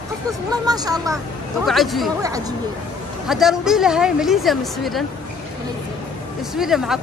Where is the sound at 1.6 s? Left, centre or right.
Centre.